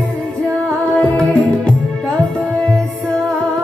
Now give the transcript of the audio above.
जाए कब ऐसा।